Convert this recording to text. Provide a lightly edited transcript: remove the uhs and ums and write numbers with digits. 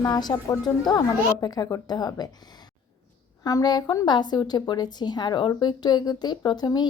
না আসা পর্যন্ত আমাদের অপেক্ষা করতে হবে। আমরা এখন বাসে উঠে পড়েছি, আর অল্প একটু এগোতেই প্রথমেই।